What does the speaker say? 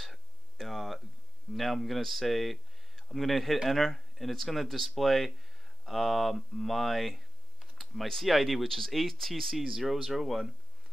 Now I'm gonna hit enter, and it's gonna display my CID, which is ATC001.